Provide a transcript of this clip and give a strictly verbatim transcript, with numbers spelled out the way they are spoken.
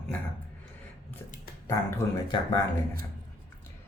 นะครับ ตั้งทุ่นไว้จากบ้านเลยนะครับ